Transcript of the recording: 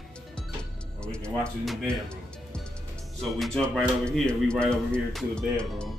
Or we can watch it in the bedroom. So we jump right over here. We right over here to the bedroom.